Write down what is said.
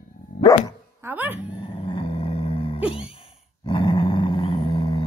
আবার।